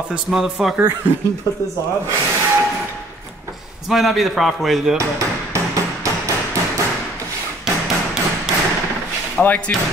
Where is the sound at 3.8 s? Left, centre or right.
Centre.